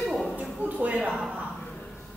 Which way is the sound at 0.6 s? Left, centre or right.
Right.